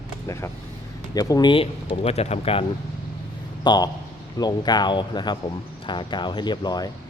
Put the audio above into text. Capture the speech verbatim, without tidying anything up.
นะครับ เดี๋ยวพรุ่งนี้ผมก็จะทำการ ตอกลงกาวนะครับ ผมทากาวให้เรียบร้อย